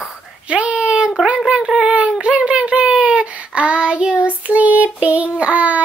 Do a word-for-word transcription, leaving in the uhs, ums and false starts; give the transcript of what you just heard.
Reng, reng, reng, reng, reng, reng, reng. Are you sleeping? Are